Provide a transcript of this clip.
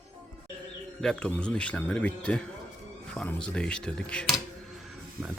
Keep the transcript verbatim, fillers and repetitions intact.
Laptopumuzun işlemleri bitti. Fanımızı değiştirdik. Ben